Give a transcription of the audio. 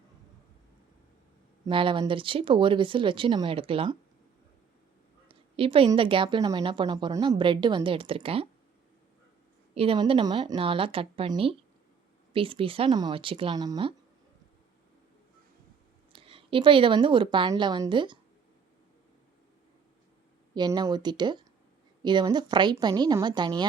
மேலே வந்துருச்சு. இப்போ ஒரு விசில் வச்சு நம்ம எடுக்கலாம். இப்போ இந்த கேப்பில் நம்ம என்ன பண்ண போகிறோம்னா, ப்ரெட்டு வந்து எடுத்திருக்கேன். இதை வந்து நம்ம நாலாக கட் பண்ணி பீஸ் பீஸாக நம்ம வச்சுக்கலாம். நம்ம இப்போ இதை வந்து ஒரு பேனில் வந்து எண்ணெய் ஊற்றிட்டு இதை வந்து ஃப்ரை பண்ணி நம்ம தனியாக.